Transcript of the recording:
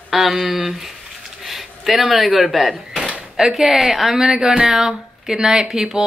Then I'm gonna go to bed. Okay, I'm gonna go now. Good night, people.